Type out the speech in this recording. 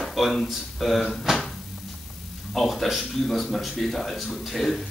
Und auch das Spiel, was man später als Hotel